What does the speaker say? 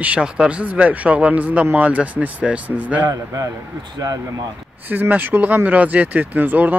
İş axtarırsınız və uşaqlarınızın da müalicəsini istəyirsiniz də? Bəli, bəli, 350 manat. Siz məşğulluğa müraciət etdiniz. Oradan.